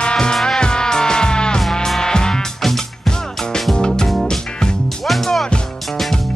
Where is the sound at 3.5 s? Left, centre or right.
Centre.